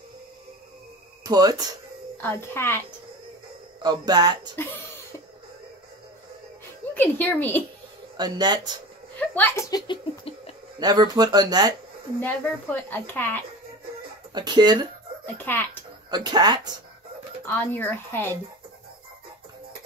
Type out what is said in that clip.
Put. A cat. A bat. You can hear me. A net. What? Never put a net. Never put a cat. A kid. A cat. A cat. On your head.